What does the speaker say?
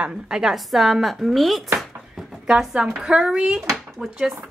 I got some meat, got some curry with just